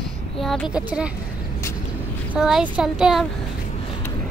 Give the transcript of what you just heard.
यहाँ भी कचरा है। तो गाइस चलते हैं अब।